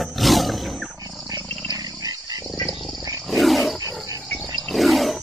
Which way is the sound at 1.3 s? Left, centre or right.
Right.